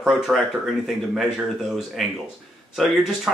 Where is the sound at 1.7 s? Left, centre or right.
Centre.